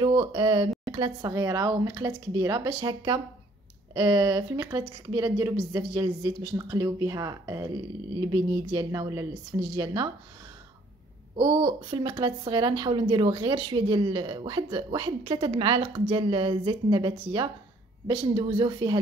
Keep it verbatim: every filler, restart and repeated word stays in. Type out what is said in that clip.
آه، مقلاة صغيرة ومقلاة كبيرة، باش هكا آه، في المقلاة الكبيرة ديروا بزاف ديال الزيت باش نقليو بها آه، les beignets ديالنا ولا السفنج ديالنا، وفي المقلاة الصغيرة نحاولوا نديروا غير شوية ديال واحد واحد ثلاثة المعالق ديال الزيت النباتية باش ندوزوه فيها.